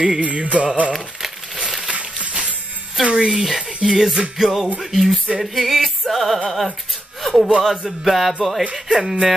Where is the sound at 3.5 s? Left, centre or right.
Centre.